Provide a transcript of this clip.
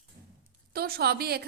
তো সবই।